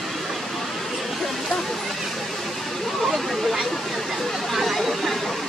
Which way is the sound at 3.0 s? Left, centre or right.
Centre.